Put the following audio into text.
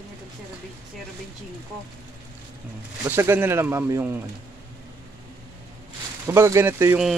Nitong 0.25. Basta ganyan na lang, ma'am, yung ano. Kumbaga ganito yung